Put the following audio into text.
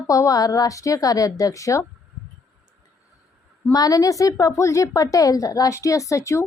पवार, राष्ट्रीय कार्याध्यक्ष. माननीय श्री प्रफुलजी पटेल, राष्ट्रीय सचिव.